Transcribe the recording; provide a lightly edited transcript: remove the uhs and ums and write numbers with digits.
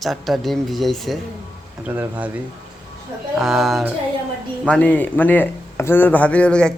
চারটা ডিম ভিজাইছে আপনাদের ভাবি। আর মানে মানে আপনাদের ভাবি হলো।